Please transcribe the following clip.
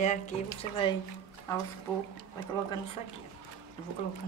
E aqui você vai, aos poucos, vai colocando isso aqui, ó. Eu vou colocando.